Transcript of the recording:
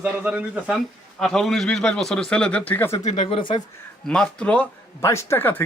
যারা যারা নিতে চান 18, 19, 20, 22 বছরের ছেলেদের, ঠিক আছে, তিনটা করে সাইজ মাত্র 22 টাকা থেকে।